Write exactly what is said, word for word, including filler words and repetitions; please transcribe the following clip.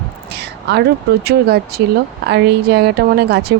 আরও প্রচুর গাছ ছিল। আর এই জায়গাটা মানে গাছের।